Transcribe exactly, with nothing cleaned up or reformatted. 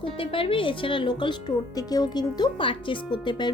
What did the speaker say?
করতে পারবে, এছাড়া লোকাল স্টোর থেকেও কিন্তু পারচেস করতে পারবে।